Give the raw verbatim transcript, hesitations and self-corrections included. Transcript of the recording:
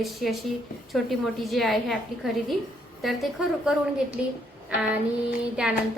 अशी अशी छोटी मोठी जी आहे आपली खरेदी, तर ते खरू करून घेतली. आणि त्यानंतर.